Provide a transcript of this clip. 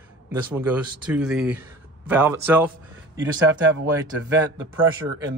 And this one goes to the valve itself. You just have to have a way to vent the pressure in